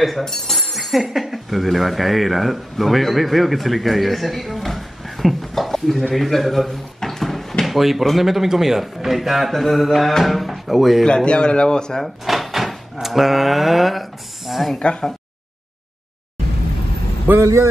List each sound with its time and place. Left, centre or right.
0.2 s speech: centre
11.1 s speech: left
12.0 s cupboard open or close: centre
14.8 s speech: left